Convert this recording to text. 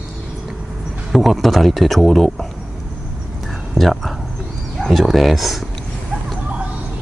よかった、足りてちょうど。じゃあ、以上です。